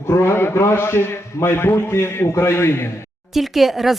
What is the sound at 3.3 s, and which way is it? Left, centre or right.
Speech, centre.